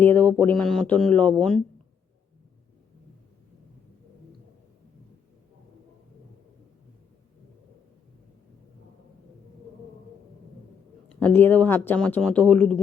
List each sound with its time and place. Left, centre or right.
0.0 s speech: centre
11.1 s speech: centre